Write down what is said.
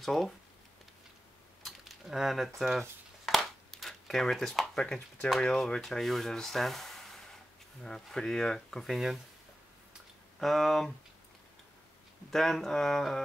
Solve, and it came with this package material which I use as a stand. Pretty convenient. Then